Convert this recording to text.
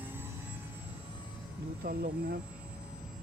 ดูตอนลงนะครับ